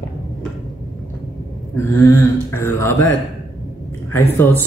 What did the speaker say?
I love it. I feel